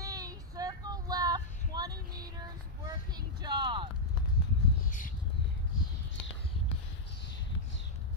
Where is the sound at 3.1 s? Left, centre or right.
Centre.